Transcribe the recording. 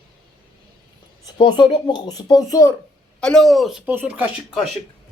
Sponsor yok mu? Sponsor. Alo, sponsor kaşık kaşık.